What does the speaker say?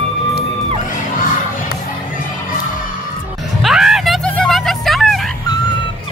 Ah, announcements are about to start!